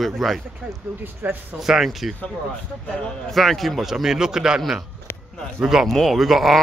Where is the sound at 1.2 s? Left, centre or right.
Right.